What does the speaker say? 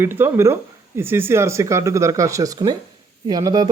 వీటితో మీరు ఈ CCRC కార్డుకు దరఖాస్తు చేసుకుని ఈ అన్నదాత.